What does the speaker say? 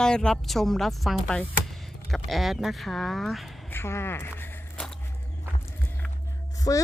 ได้รับชมรับฟังไป กับแอดนะคะค่ะ ฟึ